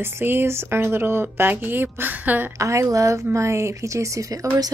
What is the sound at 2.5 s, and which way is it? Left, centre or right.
A woman's voice, right.